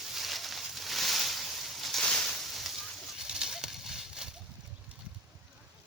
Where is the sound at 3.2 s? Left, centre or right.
Centre.